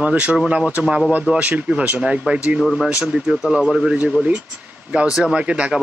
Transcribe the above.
আমাদের শোরুমের নাম হচ্ছে মা বাবা দোয়া শিল্পী ফ্যাশন, 1/G নূর ম্যানশন, দ্বিতীয় তলা, ওভারব্রিজে গলি, গাউসিয়া মার্কেট, ঢাকা।